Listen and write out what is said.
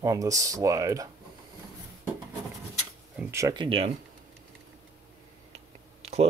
on this slide and check again.